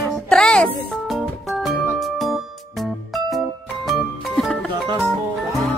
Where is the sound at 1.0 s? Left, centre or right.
Centre.